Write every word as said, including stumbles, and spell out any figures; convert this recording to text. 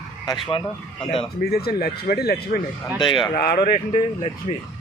లక్ష్మి అంటే అంతేనా? లక్ష్మి తెచ్చిన లక్ష్మి అంటే లక్ష్మి అండి. అంతేగా. ఆడవారు ఏంటండి లక్ష్మి.